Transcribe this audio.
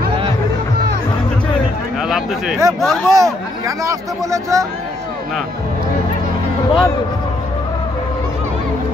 হ্যাঁ, লাভ দিছে। বলবো কেন আসতে বলেছো? না। বল।